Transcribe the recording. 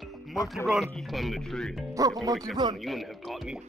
Monkey run! Climb the tree. Purple monkey run! You wouldn't have caught me.